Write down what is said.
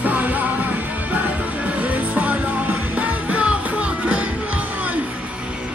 My life. It's my life. It's my fucking life.